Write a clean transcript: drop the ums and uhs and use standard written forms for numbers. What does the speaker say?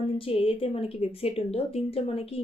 సంబంధించి ఏదైతే మనకి వెబ్సైట్ ఉందో దీంట్లో మనకి.